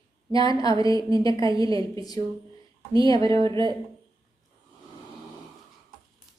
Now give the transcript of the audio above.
ഞാൻ അവരെ നിന്റെ കയ്യിൽ ഏൽപ്പിച്ചു. നീ അവരോട്.